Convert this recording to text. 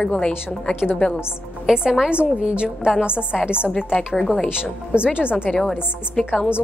Regulation aqui do Beluz. Esse é mais um vídeo da nossa série sobre Tech Regulation. Nos vídeos anteriores, explicamos um